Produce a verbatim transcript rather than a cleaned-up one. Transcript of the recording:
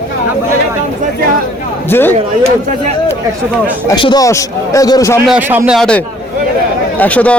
জি, একশো দশ। এ গরু সামনে সামনে আটে একশো দশ।